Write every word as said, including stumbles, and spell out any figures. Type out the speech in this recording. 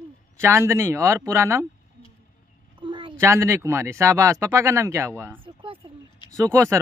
चांदनी। और पूरा नाम? कुमारी। चांदनी कुमारी, शाबाश। पापा का नाम क्या हुआ? सुखो शर्मा। सुखो शर्मा।